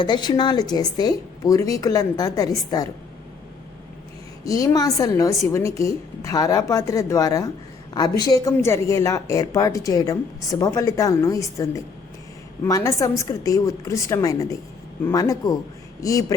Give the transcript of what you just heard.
ప్రదక్షిణాలు చేస్తే పూర్వీకులంతా తరిస్తారు. ఈ మాసంలో శివునికి ధారాపాత్ర ద్వారా అభిషేకం జరిగేలా ఏర్పాటు చేయడం శుభ ఫలితాలను ఇస్తుంది. మన సంస్కృతి ఉత్కృష్టమైనది. మనకు ఈ